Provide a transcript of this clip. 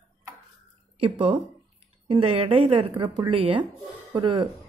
இப்போது இந்த இடையில இருக்கிற புள்ளியை ஒரு